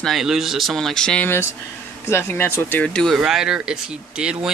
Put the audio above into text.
Knight loses to someone like Sheamus, because I think that's what they would do with Ryder if he did win.